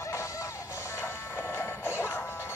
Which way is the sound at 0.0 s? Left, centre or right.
Left.